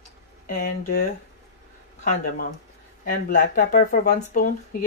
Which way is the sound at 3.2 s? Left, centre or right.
Left.